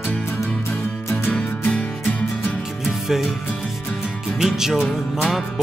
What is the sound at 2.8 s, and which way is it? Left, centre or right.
Music, centre.